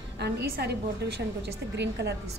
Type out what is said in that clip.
And ఈ sorry border విషయానికి వచ్చేస్తే గ్రీన్ కలర్.